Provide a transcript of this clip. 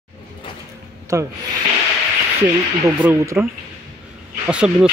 Так, всем доброе утро. Особенно